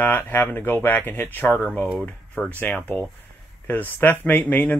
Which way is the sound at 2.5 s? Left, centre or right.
Left.